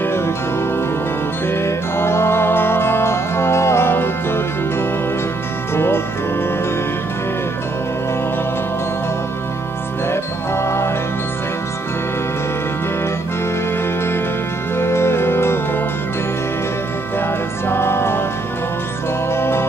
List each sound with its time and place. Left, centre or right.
0.0 s music: left
1.5 s music: left
10.0 s music: left
14.8 s music: left
17.6 s music: left
19.3 s music: left